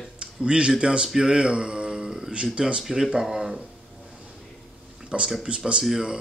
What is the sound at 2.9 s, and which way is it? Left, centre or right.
Speech, centre.